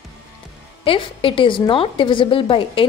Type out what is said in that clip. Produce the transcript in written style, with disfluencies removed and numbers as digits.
If it is not divisible by